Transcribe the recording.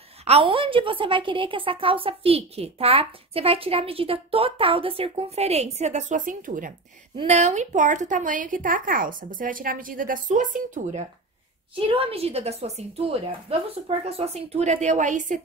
Aonde você vai querer que essa calça fique, tá? Você vai tirar a medida total da circunferência da sua cintura. Não importa o tamanho que tá a calça, você vai tirar a medida da sua cintura. Tirou a medida da sua cintura? Vamos supor que a sua cintura deu aí